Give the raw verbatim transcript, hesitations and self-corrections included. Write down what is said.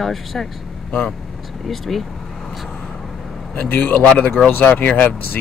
dollars for sex. Oh. That's what it used to be. And do a lot of the girls out here have